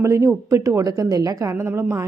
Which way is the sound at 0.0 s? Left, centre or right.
Right.